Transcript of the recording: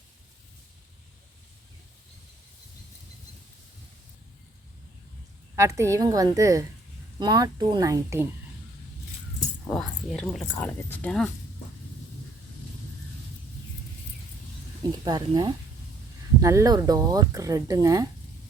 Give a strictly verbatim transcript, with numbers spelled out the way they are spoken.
அடுத்து இவங்க வந்து மா டூ நைன்டீன். வா, எறும்புல காலை வச்சுட்டேனா. இங்கே பாருங்கள், நல்ல ஒரு டார்க் ரெட்டுங்க.